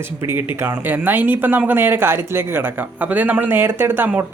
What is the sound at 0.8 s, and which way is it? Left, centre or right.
Speech, right.